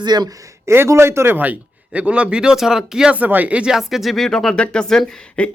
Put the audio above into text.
এগুলোই তো রে ভাই, এগুলো ভিডিও ছাড়ার কি আছে ভাই? এই যে আজকে যে ভিডিওটা আপনারা দেখতেছেন, এই।